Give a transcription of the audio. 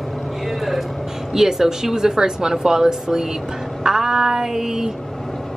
Yeah. Yeah, so she was the first one to fall asleep. I